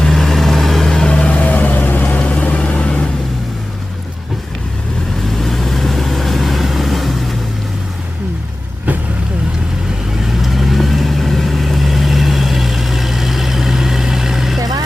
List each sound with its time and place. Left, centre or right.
0.0 s vehicle: centre
1.0 s vehicle: left
5.4 s vehicle: centre
10.2 s vehicle: centre